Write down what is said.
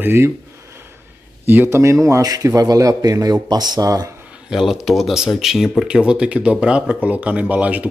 E eu também não acho que vai valer a pena eu passar ela toda certinho, porque eu vou ter que dobrar para colocar na embalagem do